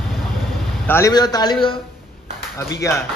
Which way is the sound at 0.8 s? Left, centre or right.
Centre.